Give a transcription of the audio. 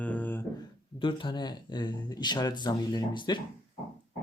Dört tane işaret zamirlerimizdir.